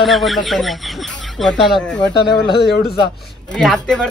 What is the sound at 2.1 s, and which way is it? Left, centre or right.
Speech, centre.